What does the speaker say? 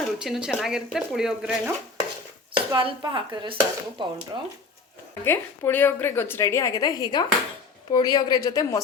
ರುಚಿನೂ ಚೆನ್ನಾಗಿರುತ್ತೆ. ಪುಳಿಯೋಗರೆನೂ ಸ್ವಲ್ಪ ಹಾಕಿದ್ರೆ ಸಾಕು ಪೌಡ್ರು. ಹಾಗೆ ಪುಳಿಯೋಗರೆ ಗೊಜ್ಜು ರೆಡಿ ಆಗಿದೆ. ಈಗ ಪುಳಿಯೋಗರೆ ಜೊತೆ.